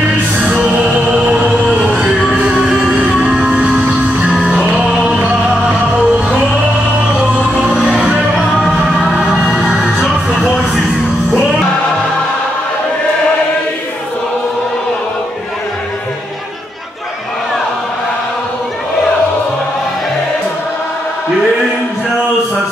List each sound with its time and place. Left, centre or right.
1.1 s music: centre
5.7 s music: centre
7.7 s music: centre
8.5 s music: centre